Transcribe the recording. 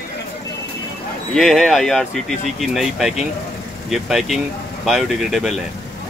ये है IRCTC की नई पैकिंग। ये पैकिंग बायोडिग्रेडेबल है।